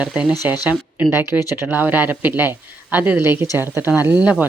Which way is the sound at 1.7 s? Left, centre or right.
Right.